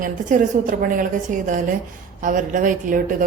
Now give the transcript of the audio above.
ഇങ്ങനത്തെ ചെറിയ സൂത്രപ്പണികളൊക്കെ ചെയ്താലേ അവരുടെ വയറ്റിലോട്ട്.